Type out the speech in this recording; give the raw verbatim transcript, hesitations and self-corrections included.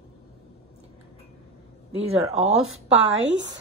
These are all spice.